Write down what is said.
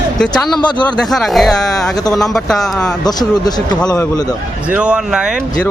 তো 4 নম্বর জোড়ার দেখার আগে তোমার নাম্বারটা দর্শকের উদ্দেশ্যে একটু ভালোভাবে বলে দাও। 019।